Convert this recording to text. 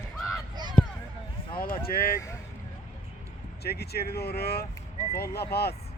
Sağla çek. Çek içeri doğru. Solla pas.